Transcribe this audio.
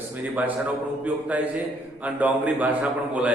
કાશ્મીરી ભાષાનો પણ ઉપયોગ થાય છે અને ડોંગરી ભાષા પણ બોલાય.